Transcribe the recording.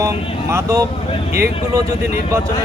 মাদক এগুলো যদি নির্বাচনের।